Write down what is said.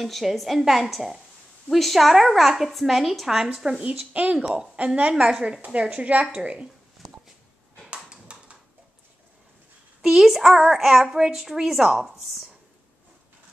Inches and bent it. We shot our rockets many times from each angle and then measured their trajectory. These are our averaged results.